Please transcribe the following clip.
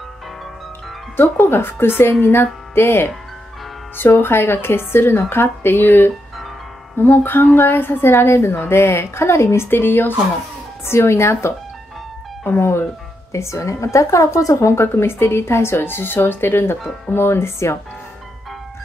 どこが伏線になって勝敗が決するのかっていうのも考えさせられるので、かなりミステリー要素も強いなと思うんですよね。だからこそ本格ミステリー大賞を受賞してるんだと思うんですよ。